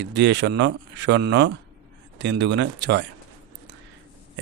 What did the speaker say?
2 0 0 3 দুগুণে 6।